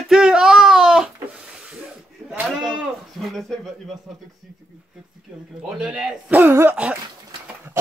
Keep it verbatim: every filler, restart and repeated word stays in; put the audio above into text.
Oh. Alors Si on le laisse, il va, il va s'intoxiquer avec la On le laisse.